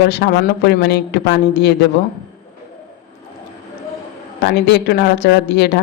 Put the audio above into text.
সামান্য পরিমাণে একটু পানি দিয়ে দেব। পানি দিয়ে একটু নাড়াচাড়া দিয়ে।